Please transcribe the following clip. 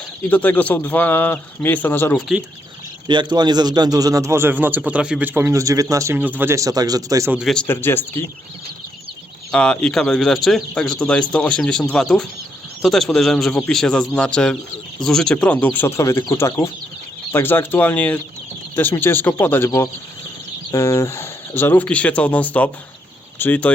I do tego są dwa miejsca na żarówki. I aktualnie ze względu, że na dworze w nocy potrafi być po minus 19, minus 20, także tutaj są dwie czterdziestki. A i kabel grzewczy, także to daje 180 watów. To też podejrzewam, że w opisie zaznaczę zużycie prądu przy odchowie tych kurczaków. Także aktualnie też mi ciężko podać, bo żarówki świecą non-stop, czyli to